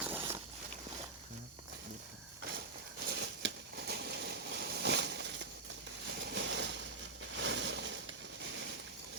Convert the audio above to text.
ครับ สวัสดีครับ